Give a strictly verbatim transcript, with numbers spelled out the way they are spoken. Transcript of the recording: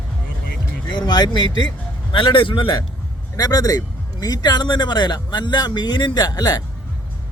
Pure white meat. നല്ല taste ഉണ്ടല്ലേ? എന്റെ അഭിപ്രായത്തിലേ മീറ്റ് ആണെന്ന് തന്നെ പറയല, നല്ല മീനിന്റെ അല്ലേ?